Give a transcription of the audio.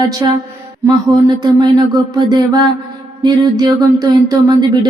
రాజా. మహోన్నతమైన గొప్ప దేవ, నిరుద్యోగంతో ఎంతో మంది బిడ్డలు.